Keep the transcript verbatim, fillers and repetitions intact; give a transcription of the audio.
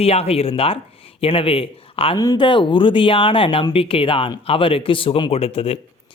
இருந்தார். எனவே அந்த உறுதியான நம்பிக்கைதான் அவருக்கு சுகம் கொடுத்தது.